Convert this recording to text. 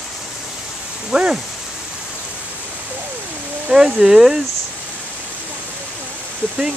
Where? There it is. The pink.